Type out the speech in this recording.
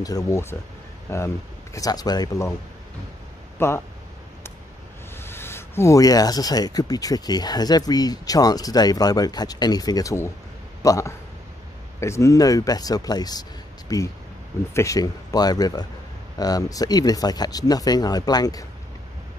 Into the water, because that's where they belong. But, oh yeah, as I say, it could be tricky. There's every chance today that I won't catch anything at all. But there's no better place to be than fishing by a river. So even if I catch nothing, I blank,